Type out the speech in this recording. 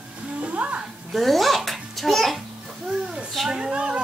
Black ชอบไหมชอบ